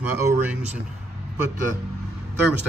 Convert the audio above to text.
My O-rings and put the thermostat.